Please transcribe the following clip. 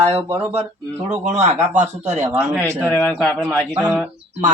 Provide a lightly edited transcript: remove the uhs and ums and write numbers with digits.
આવ્યો બરોબર, થોડું ઘણું આગા પાછું તો રહેવાનું જ છે. એ તો રહેવાનું, કોઈ આપણે માજી તો.